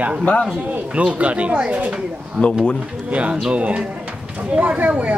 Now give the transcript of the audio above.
No cutting. No wound? Yeah, no wound.